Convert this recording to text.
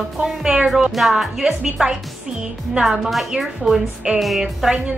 Kung meron na USB Type-C na mga earphones, eh, try nyo.